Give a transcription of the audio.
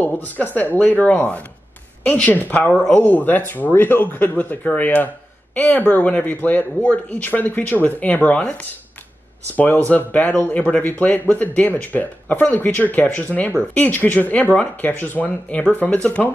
We'll discuss that later on. Ancient Power. Oh, that's real good with Icuria. Amber, whenever you play it. Ward each friendly creature with amber on it. Spoils of Battle, amber whenever you play it with a damage pip. A friendly creature captures an amber. Each creature with amber on it captures one amber from its opponent.